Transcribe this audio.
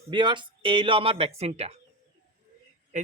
Viewers, এই হলো আমার ভ্যাকসিনটা। এই।